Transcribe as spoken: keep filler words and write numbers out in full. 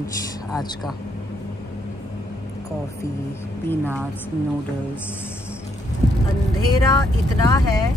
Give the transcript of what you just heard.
आज का coffee, peanuts, noodles. अंधेरा इतना है।